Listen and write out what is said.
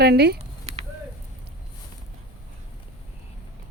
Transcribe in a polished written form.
అండి.